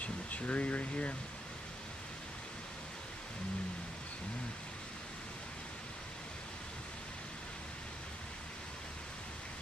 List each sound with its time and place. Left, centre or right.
0.0 s speech: left